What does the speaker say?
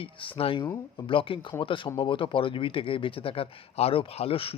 স্নায়ু ব্লকিং ক্ষমতা সম্ভবত পরজীবীটাকে বেঁচে থাকার আরও ভালো।